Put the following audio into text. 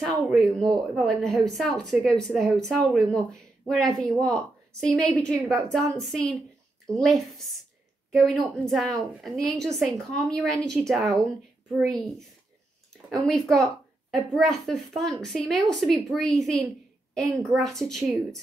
Room, or, well, in the hotel, to go to the hotel room or wherever you are. So you may be dreaming about dancing, lifts, going up and down. And the angel's saying, calm your energy down, breathe. And we've got a breath of thanks. So you may also be breathing in gratitude.